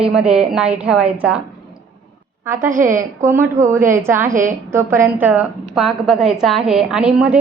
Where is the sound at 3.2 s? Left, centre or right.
Centre.